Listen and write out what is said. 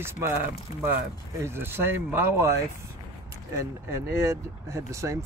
He's the same. My wife and Ed had the same.